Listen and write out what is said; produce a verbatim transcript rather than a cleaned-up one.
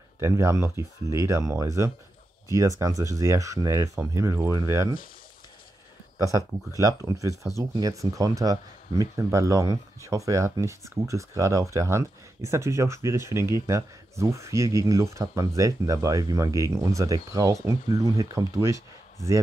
Denn wir haben noch die Fledermäuse, die das Ganze sehr schnell vom Himmel holen werden. Das hat gut geklappt und wir versuchen jetzt einen Konter mit einem Ballon. Ich hoffe, er hat nichts Gutes gerade auf der Hand. Ist natürlich auch schwierig für den Gegner. So viel gegen Luft hat man selten dabei, wie man gegen unser Deck braucht. Und ein Loon-Hit kommt durch. Sehr